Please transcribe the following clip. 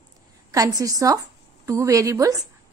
Consists of two variables.